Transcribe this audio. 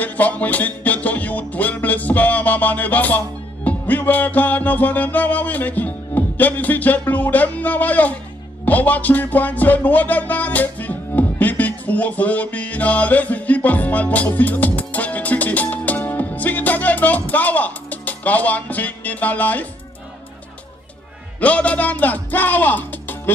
From we did get to youth, well blessed, mama never. We work hard now for them, now we make it. Yeah, me see JetBlue, them now yo. Over 3 points, you know them not get it. The big 4-4 me now, let it keep a smile on my face. When we trick it. Sing it again now, Kawa. Kawa one thing in a life. Louder than that, Kawa.